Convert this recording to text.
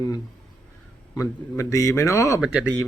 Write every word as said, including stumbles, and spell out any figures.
มันมันดีไหมเนาะมันจะดี